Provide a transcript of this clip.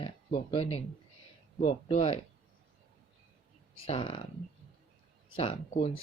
บวกด้วย 1 บวกด้วย 3 3คูณ